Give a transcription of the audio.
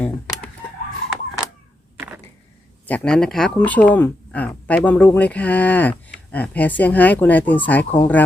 จากนั้นนะคะคุณผู้ชมไปบำรุงเลยค่ะ แพรเซี่ยงไฮ้คุณนายตื่นสายของเรา